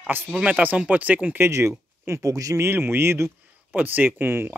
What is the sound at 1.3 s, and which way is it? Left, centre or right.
Speech, right.